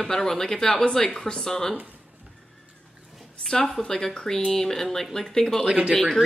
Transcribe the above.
A better one. Like if that was like croissant stuff with like a cream and like think about like a bakery.